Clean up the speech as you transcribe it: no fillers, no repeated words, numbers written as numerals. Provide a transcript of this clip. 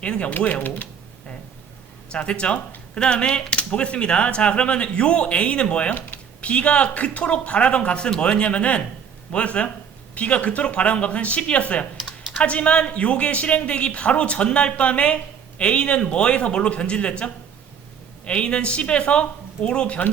얘는 그냥 5예요, 5. 네. 자, 됐죠? 그 다음에 보겠습니다. 자, 그러면 요 A는 뭐예요? B가 그토록 바라던 값은 뭐였냐면은 뭐였어요? B가 그토록 바라던 값은 10이었어요. 하지만 요게 실행되기 바로 전날 밤에 A는 뭐에서 뭘로 변질됐죠? A는 10에서 5로.